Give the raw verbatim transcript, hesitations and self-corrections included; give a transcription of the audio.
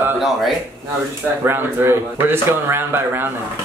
We don't, right? No, we're just back and forth now, Round three. bud. We're just going round by round now.